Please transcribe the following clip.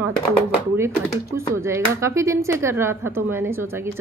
आज तो वो भटूरे खा के खुश हो जाएगा। काफ़ी दिन से कर रहा था तो मैंने सोचा कि।